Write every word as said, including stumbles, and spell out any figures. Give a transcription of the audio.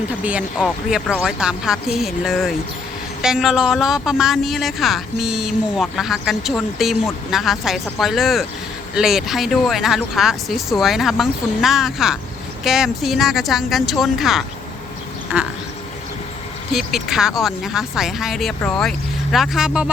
ทะเบียนออกเรียบร้อยตามภาพที่เห็นเลย แต่งรอๆรอประมาณนี้เลยค่ะ มีหมวกนะคะ กันชนตีหมุดนะคะ ใส่สปอยเลอร์เลดให้ด้วยนะคะ ลูกค้าสวยๆนะคะ บังฝุ่นหน้าค่ะ แก้มซีหน้ากระจังกันชนค่ะ อ่า ที่ปิดขาอ่อนนะคะ ใส่ให้เรียบร้อย ราคาเบา